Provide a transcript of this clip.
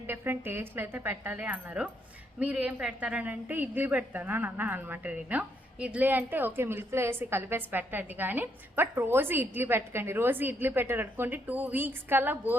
Different టేస్ట్లు అయితే పెట్టాలి అన్నారు. మీరు ఏం పెడతారని అంటే ఇడ్లీ పెడతాను అని అన్నాను అనమాట నేను. ఇడ్లీ అంటే ఓకే, మిల్క్లో వేసి కలిపేసి పెట్టండి, కానీ బట్ రోజు ఇడ్లీ పెట్టకండి. రోజు ఇడ్లీ పెట్టారు అనుకోండి 2 వీక్స్ కల్లా బోర్.